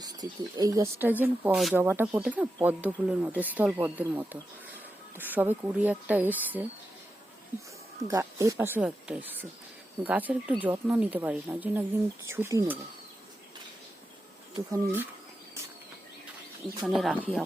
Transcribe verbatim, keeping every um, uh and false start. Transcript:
স্থিতি। এই গাছটায় যেন জবাটা ফোটে না পদ্ম ফুলের মতো, স্থল পদ্মের মতো। তো সবে কুড়ি একটা এসছে, এই পাশেও একটা এসছে। গাছের একটু যত্ন নিতে পারি না, ওই জন্য একদিন ছুটি নেব, একটুখানি এখানে রাখি।